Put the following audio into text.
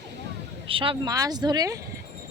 সব মাছ ধরে।